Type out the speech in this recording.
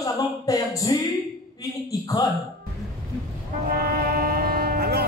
Nous avons perdu une icône.